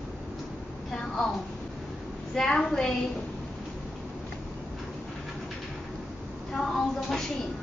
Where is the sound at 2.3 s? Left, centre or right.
Centre.